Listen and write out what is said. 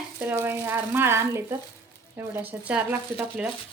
तर बघा, यार माळा आणले तर एवढ्याशा चार लागतात आपल्याला.